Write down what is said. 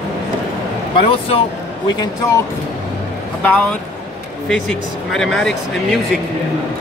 But also we can talk about physics, mathematics and music.